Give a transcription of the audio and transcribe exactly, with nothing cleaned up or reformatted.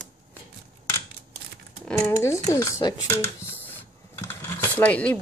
Mm, this is actually slightly.